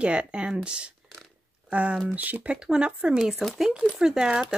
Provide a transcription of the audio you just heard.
Get, and she picked one up for me, so thank you for that.